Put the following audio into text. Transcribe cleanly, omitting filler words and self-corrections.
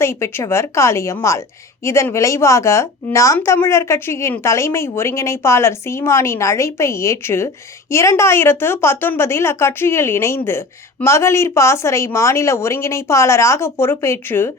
பெற்றவர் காளியம்மாள். இதன் விளைவாக நாம் தமிழர் கட்சியின் தலைமை ஒருங்கிணைப்பாளர் சீமானின் அழைப்பை ஏற்று 2019 அக்கட்சியில் இணைந்து மகளிர் பாசறை மாநில ஒருங்கிணைப்பாளராக பொறுப்பேற்று.